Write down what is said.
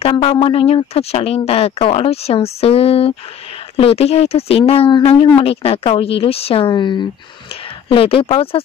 Cam bao mòn nó nhung thật trả lên tờ cầu lúc xong sư lử thứ hai thứ xí năng nó nhung mà lịch là cầu gì lúc xong lử thứ bao.